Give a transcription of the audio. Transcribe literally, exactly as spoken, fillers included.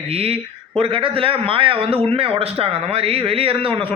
ஒரு கட்டத்தில் மாயா வந்து உண்மையை உடச்சிட்டாங்க. அந்த மாதிரி வெளியே இருந்து ஒன்று.